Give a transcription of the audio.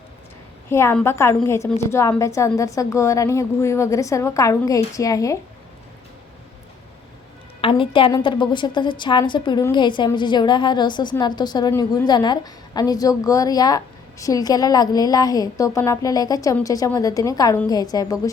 हे आंबा काढून घ्यायचा, म्हणजे जो आंब्याचा अंदरचा गर आणि हे घुई वगैरे सर्व काढून घ्यायची आहे. आणि त्यानंतर बघू शकता असं छान असं पिळून घ्यायचं आहे, म्हणजे जेवढा हा रस असणार तो सर्व निघून जाणार आणि जो गर या शिलक्याला लागलेला आहे तो पण आपल्याला एका चमच्याच्या मदतीने काढून घ्यायचा आहे. बघू.